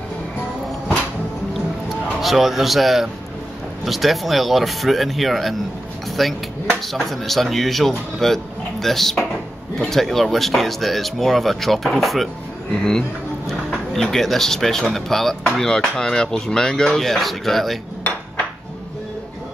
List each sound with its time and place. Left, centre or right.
2.2 s speech: centre
13.5 s speech: centre